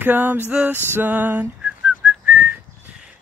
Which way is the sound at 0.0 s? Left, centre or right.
Right.